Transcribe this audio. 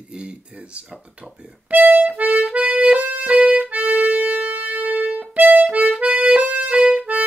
E is up the top here.